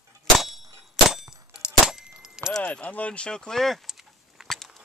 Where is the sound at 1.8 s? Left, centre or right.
Centre.